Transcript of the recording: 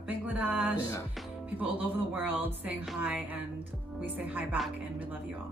Bangladesh, people all over the world saying hi, and we say hi back, and we love you all.